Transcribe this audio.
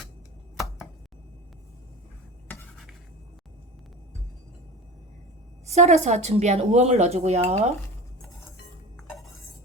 썰어서 준비한 우엉을 넣어주고요.